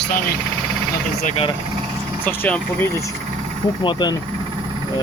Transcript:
Sami na ten zegar. Co chciałem powiedzieć? Pług ma ten.